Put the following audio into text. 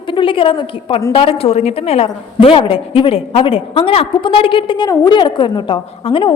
ഉള്ളിൽ കയറാൻ നോക്കി, പണ്ടാരം ചൊറിഞ്ഞിട്ട് മേലായിരുന്നു. ദേ അവിടെ, ഇവിടെ, അവിടെ, അങ്ങനെ അപ്പൂപ്പൻ താടി കേട്ടിട്ട് ഞാൻ ഓടി നടക്കുമായിരുന്നു കേട്ടോ. അങ്ങനെ.